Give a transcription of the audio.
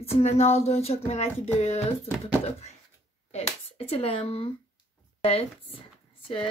İçinde ne olduğunu çok merak ediyoruz. Tıp tıp tıp. Evet, açalım. Evet. Şöyle.